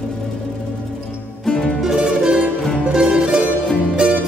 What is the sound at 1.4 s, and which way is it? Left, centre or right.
Music, centre.